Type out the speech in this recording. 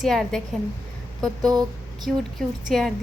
Chair দেখেন কত cute cute chair.